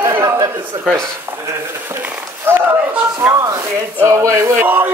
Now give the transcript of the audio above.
Chris. Oh, wait, wait.